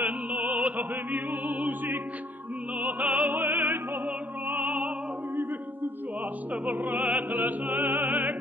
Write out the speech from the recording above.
Note of music, not a weight of rhyme, just a breathless.